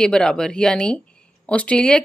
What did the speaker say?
के बराबर, यानी ऑस्ट्रेलिया।